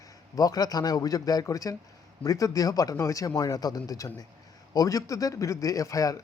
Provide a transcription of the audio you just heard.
বখরা থানায় অভিযোগ দায়ের করেছেন। মৃতদেহ পাঠানো হয়েছে ময়না তদন্তের জন্য। অভিযুক্তদের বিরুদ্ধে এফআইআর।